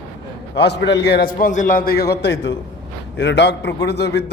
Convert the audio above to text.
ಹಾಸ್ಪಿಟಲ್ಗೆ ರೆಸ್ಪಾನ್ಸ್ ಇಲ್ಲ ಅಂತ ಈಗ ಗೊತ್ತಾಯಿತು. ಇದು ಡಾಕ್ಟ್ರು ಕುಡಿದು ಬಿದ್ದು.